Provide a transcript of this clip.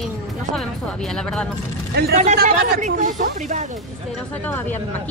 No sabemos todavía, la verdad no sé. ¿El resultado va a ser público o privado? No sé todavía, me imagino.